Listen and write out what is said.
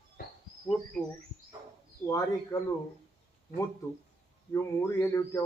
ಉಪ್ಪು, ವಾರಿಕಲ್ಲು, ಮುತ್ತು ಇವು ಮೂರು ಎಲ್ಲಿ ಹುಟ್ಟ್ಯಾವ?